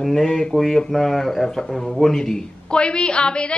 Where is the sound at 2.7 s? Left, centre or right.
Left.